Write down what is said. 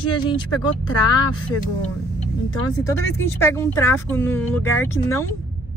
A gente pegou tráfego. Então, assim, toda vez que a gente pega um tráfego num lugar que não